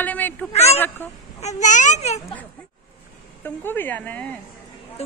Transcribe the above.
में एक ठो पैर रखो। तुमको भी जाना है।